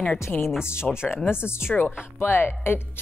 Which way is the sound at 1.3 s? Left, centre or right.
Left.